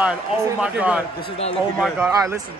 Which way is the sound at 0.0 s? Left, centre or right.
Centre.